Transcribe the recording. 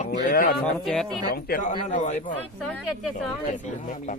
โอ้ย 27 27 เอานั่นเอาไว้เปล่า 2772 ลุงเม็กปัก